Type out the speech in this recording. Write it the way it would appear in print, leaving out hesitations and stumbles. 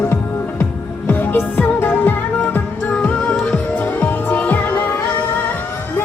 이 순간 아무것도 들리지 않아.